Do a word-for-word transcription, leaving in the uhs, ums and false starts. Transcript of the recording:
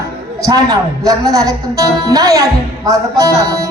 छान नाव आहे. लग्न झालं का तुमचं? नाही अजून. माझं पण झालं.